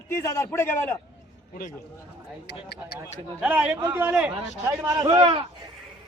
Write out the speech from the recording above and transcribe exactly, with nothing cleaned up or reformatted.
तीस हजार पुढे घ्यायला. चला, एकोणतीस वाले, साईड मारा, side.